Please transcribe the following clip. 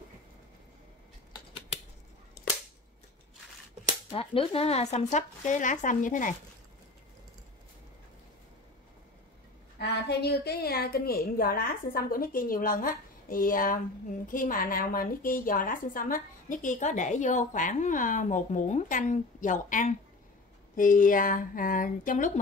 Đó, nước nó xăm sắp cái lá sâm như thế này. Theo như cái kinh nghiệm dò lá xương sâm của Nicky nhiều lần á, thì khi mà nào mà Nicky dò lá xương sâm á, Nicky có để vô khoảng một muỗng canh dầu ăn. Thì trong lúc